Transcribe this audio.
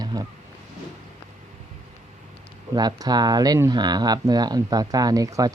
นะครับ ราคาเล่นหาครับเนื้ออัลปาก้านี้ก็